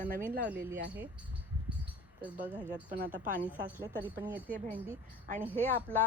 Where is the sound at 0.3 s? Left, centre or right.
Right.